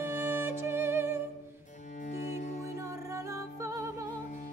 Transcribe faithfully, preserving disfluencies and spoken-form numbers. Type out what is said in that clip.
Di cui narra la fama.